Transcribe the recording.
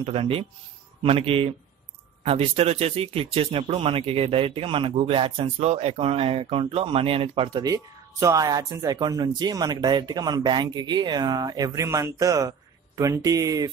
ఉంటుందండి. మనకి ఆ విజిటర్ వచ్చేసి క్లిక్ చేసినప్పుడు మనకి డైరెక్ట్గా మన గూగుల్ యాడ్సెన్స్లో అకౌంట్లో మనీ అనేది పడుతుంది. సో ఆ యాడ్సెన్స్ అకౌంట్ నుంచి మనకి డైరెక్ట్గా మన బ్యాంక్కి ఎవ్రీ మంత్ 20